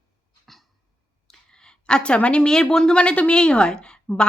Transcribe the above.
আচ্ছা, মানে মেয়ের বন্ধু মানে তো মেয়েই হয়।